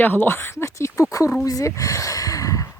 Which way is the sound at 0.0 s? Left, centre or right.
Left.